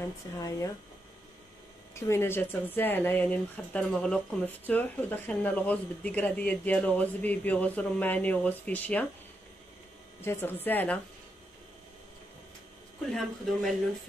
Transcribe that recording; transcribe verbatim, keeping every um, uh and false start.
انت هاهي التلوينه جات غزاله، يعني المخدر مغلوق ومفتوح، ودخلنا ال rose بال dégradé ديالو، rose bébé، rose رماني، و rose fuchsia، جات غزاله كلها مخدومة اللون.